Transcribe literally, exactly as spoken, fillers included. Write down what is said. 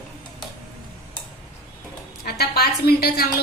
आता पाच मिनिटं चांगलं.